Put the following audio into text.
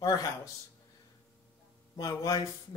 Our house. My wife,